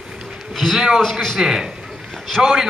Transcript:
基準を祝して勝利の。